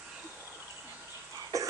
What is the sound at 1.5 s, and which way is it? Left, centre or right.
Cough, right.